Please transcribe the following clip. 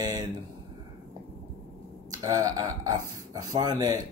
And I find that